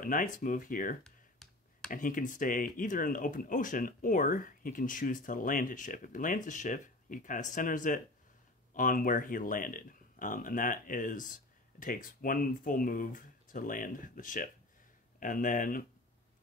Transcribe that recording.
Knight's move here, and he can stay either in the open ocean or he can choose to land his ship. If he lands his ship, he kind of centers it on where he landed. And that is, it takes one full move to land the ship. And then